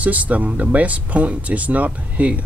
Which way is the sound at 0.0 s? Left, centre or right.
Right.